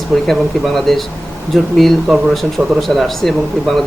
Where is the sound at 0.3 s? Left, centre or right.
Centre.